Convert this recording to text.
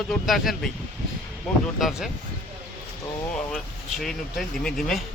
જોરદાર છે ને ભાઈ, બહુ જોરદાર છે. તો હવે સીડીનું ઉતરીને ધીમે ધીમે.